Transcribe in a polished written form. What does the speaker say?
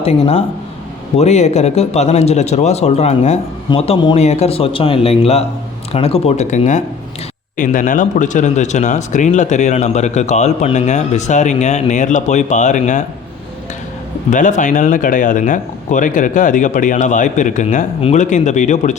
பார்த்தீங்கன்னா ஒரு ஏக்கருக்கு 15 லட்ச ரூபா சொல்கிறாங்க. மொத்தம் 3 ஏக்கர் சொச்சம் இல்லைங்களா? கணக்கு போட்டுக்குங்க. இந்த நிலம் பிடிச்சிருந்துச்சுன்னா ஸ்க்ரீனில் தெரிகிற நம்பருக்கு கால் பண்ணுங்கள், விசாரிங்க, நேரில் போய் பாருங்கள். விலை ஃபைனல்னு கிடையாதுங்க, குறைக்கிறதுக்கு அதிகப்படியான வாய்ப்பு இருக்குங்க. உங்களுக்கு இந்த வீடியோ பிடிச்சி.